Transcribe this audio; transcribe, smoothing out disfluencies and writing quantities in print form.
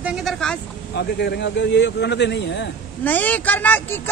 देंगे दरखास्त। आगे क्या करेंगे? आगे ये करना तो नहीं है। नहीं करना कि।